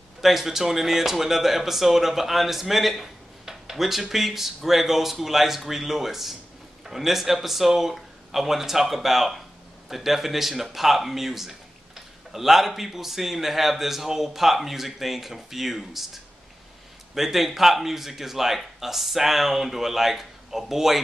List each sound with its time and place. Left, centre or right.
0.2 s speech: centre
17.1 s speech: centre